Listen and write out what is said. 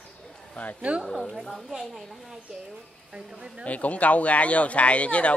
3,5 triệu. Còn dây này là 2 triệu. Thì cũng câu ra vô xài đi chứ đâu.